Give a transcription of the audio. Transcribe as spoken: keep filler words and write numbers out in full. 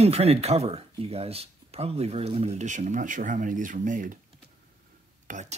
Printed cover, you guys. Probably very limited edition. I'm not sure how many of these were made, but.